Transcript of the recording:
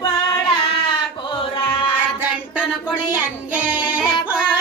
ಪೋಳಪುರ ದಂಟನ ಕುಣಿಯಂಗೆ.